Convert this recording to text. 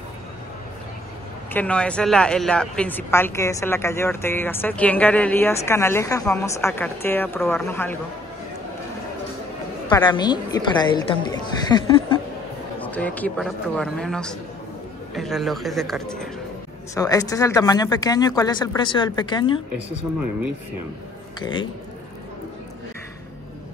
Que no es en la principal, que es en la calle Ortega y Gasset. Aquí en Galerías Canalejas vamos a Cartier a probarnos algo. Para mí y para él también. Estoy aquí para probarme unos relojes de Cartier. So, este es el tamaño pequeño. ¿Y cuál es el precio del pequeño? Esos son 9100. Ok.